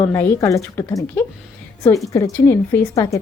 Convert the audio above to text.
ఉన్నాయి కళ్ళ చుట్టూ తనకి. సో ఇక్కడ వచ్చి నేను ఫేస్ ప్యాక్.